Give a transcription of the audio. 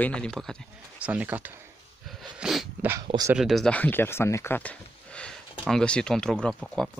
Găină, din păcate, s-a necat. Da, o să râdeți, da, chiar s-a necat. Am găsit-o într-o groapă cu apă.